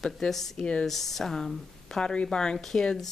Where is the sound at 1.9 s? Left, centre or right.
Left.